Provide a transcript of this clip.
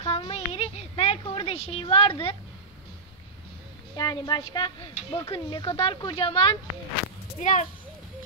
Kalma yeri belki orada şey vardır. Yani başka bakın ne kadar kocaman. Biraz.